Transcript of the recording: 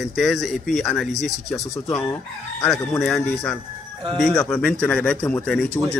Synthèse et puis analyser situation so tout ahon, ala yeke mu na e ande ti ala. Mbi hinga ape, mbeni tënë ayeke daa titene mo tene na e ti hunzi.